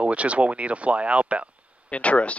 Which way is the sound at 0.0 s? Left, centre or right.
Right.